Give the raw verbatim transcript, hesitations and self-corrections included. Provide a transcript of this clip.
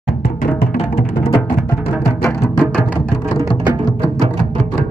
(no speech)